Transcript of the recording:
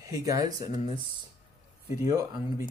Hey guys, and in this video I'm going to be